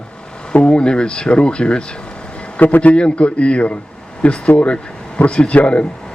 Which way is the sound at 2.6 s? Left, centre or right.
Left.